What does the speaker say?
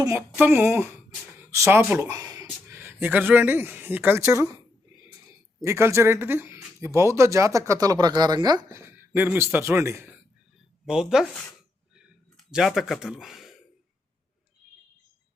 మొత్తము షాపులు. ఇక్కడ చూడండి, ఈ కల్చర్ ఏంటిది? ఈ బౌద్ధ జాతక కథల ప్రకారంగా నిర్మిస్తారు. చూడండి, బౌద్ధ జాతక కథలు.